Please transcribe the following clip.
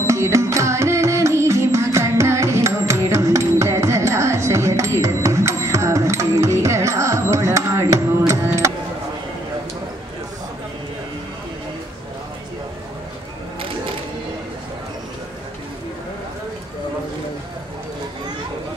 നോക്കിടും കാനന നീലിമ കണ്ണാടി നോക്കിടും നീലജലാശയ തീരത്തെത്തി അവർ കിളികളാവോളമാടി മോന.